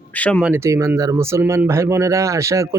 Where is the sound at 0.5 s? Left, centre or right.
Right.